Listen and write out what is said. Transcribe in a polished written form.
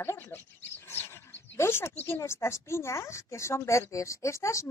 Verlo. ¿Veis? Aquí tiene estas piñas que son verdes. Estas